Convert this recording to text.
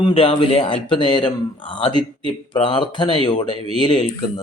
രാവിലെ അല്പനേരം ആദിത്യ പ്രാർത്ഥനയോടെ വെയിലേൽക്കുന്നത്.